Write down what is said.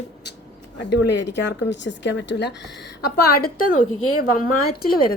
അടിപൊളിയായിരിക്കും, ആർക്കും വിശ്വസിക്കാൻ പറ്റില്ല. അപ്പോൾ അടുത്ത നോക്കിക്കേ, മാറ്റിൽ വരുന്ന.